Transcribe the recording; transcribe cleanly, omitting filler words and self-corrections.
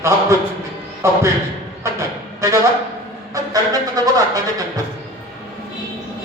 నాకు వచ్చింది తప్పేంటి అంటారు, అంతే కదా. అది కనిపించడం కూడా అట్లాగే కనిపిస్తుంది.